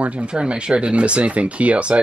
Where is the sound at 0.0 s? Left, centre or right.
Right.